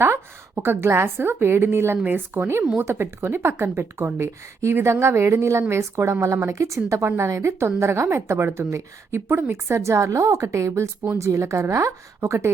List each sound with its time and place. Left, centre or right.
0.0 s a woman's voice: right